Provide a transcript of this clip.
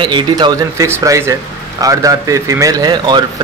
80,000 fix price है। 8 दांत पे फीमेल है और।